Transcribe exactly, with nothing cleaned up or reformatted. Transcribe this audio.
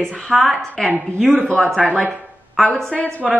It's hot and beautiful outside. Like, I would say it's one of